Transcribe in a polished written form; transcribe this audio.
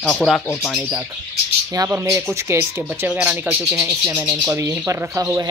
खुराक और पानी तक। यहाँ पर मेरे कुछ केस के बच्चे वगैरह निकल चुके हैं, इसलिए मैंने इनको अभी यहीं पर रखा हुआ है।